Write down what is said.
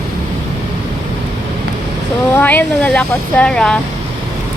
So, hain man na la ako, Sarah.